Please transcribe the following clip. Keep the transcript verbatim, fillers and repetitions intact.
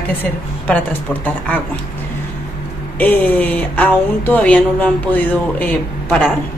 Que ser para transportar agua. Eh, aún todavía no lo han podido eh, parar.